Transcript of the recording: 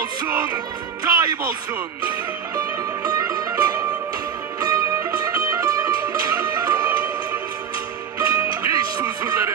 Olsun, daim olsun. İşte huzurları.